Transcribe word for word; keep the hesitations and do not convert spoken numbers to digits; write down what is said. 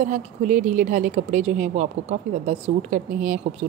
तरह के खुले ढीले ढाले कपड़े जो हैं वो आपको काफ़ी ज़्यादा सूट करते हैं, खूबसूरत।